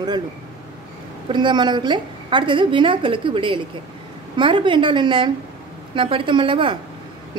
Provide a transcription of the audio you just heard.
முரலும். புரிந்த மாணவர்களே? அடுத்தது வினாக்களுக்கு விடையளிக்க. மரபு என்றால் என்ன? நான் படித்தோம் அல்லவா?